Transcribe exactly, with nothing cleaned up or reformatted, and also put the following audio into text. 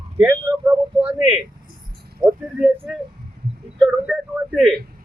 కేంద్ర ప్రభుత్వాన్ని ఒత్తిడి చేసి ఇక్కడ ఉండేటువంటి.